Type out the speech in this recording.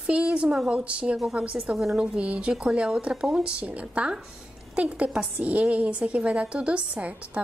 Fiz uma voltinha conforme vocês estão vendo no vídeo e colei a outra pontinha, tá? Tem que ter paciência que vai dar tudo certo, tá?